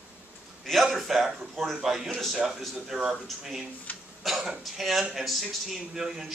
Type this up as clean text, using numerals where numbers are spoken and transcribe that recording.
The other fact reported by UNICEF is that there are between 10 and 16 million